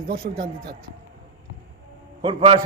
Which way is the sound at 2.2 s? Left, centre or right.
Right.